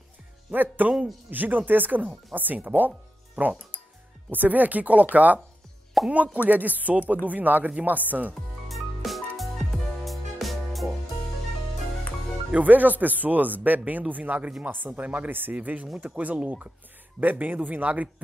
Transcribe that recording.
Não é tão gigantesca não, assim, tá bom? Pronto. Você vem aqui colocar uma colher de sopa do vinagre de maçã. Ó. Eu vejo as pessoas bebendo vinagre de maçã para emagrecer, vejo muita coisa louca. Bebendo vinagre.